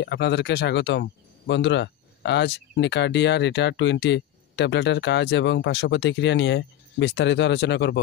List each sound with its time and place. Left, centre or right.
0.0 s speech: left